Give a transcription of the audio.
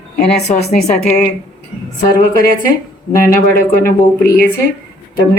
એને સોસની સાથે સર્વ કર્યા છે. નાના બાળકોને બહુ પ્રિય છે. તમને.